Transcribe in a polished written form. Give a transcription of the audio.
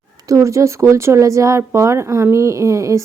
Turjo school চলে যাওয়ার পর আমি।